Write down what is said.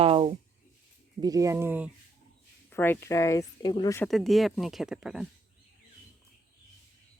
Pulao, biryani, fried rice এগুলোর সাথে দিয়ে আপনি খেতে পারেন।